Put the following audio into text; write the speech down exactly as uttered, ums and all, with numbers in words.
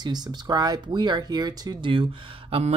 To subscribe. We are here to do a